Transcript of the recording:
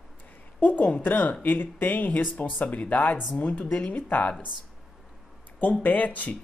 O CONTRAN, ele tem responsabilidades muito delimitadas. Compete